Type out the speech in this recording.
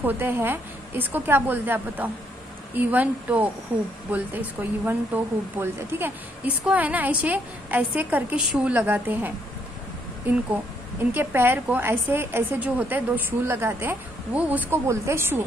होते हैं, इसको क्या बोलते हैं आप बताओ? Even to hoop बोलते हैं इसको, even to hoop बोलते हैं, ठीक है। इसको है ना ऐसे ऐसे करके शू लगाते हैं इनको, इनके पैर को ऐसे ऐसे जो होते हैं दो शू लगाते हैं, वो उसको बोलते हैं शू।